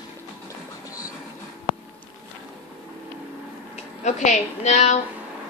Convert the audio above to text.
Okay, now.